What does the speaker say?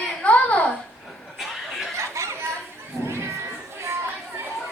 Ne olur.